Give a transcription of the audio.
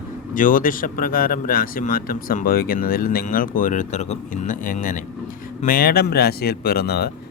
ജ്യോതിഷപ്രകാരം രാശിമാറ്റം സംഭവിക്കുന്നതിൽ നിങ്ങൾക്ക് ഓരോരുത്തർക്കും ഇന്ന് എങ്ങനെ? മേടം രാശിയിൽ പിറന്നവർ.